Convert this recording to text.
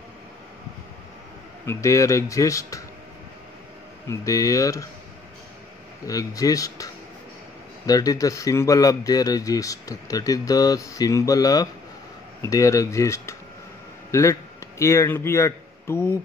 There exist, that is the symbol of there exist, that is the symbol of there exist. Let A and B are two